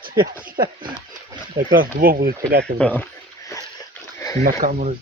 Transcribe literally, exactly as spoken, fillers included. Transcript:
Якраз двох будуть пиляти вже. На камеру.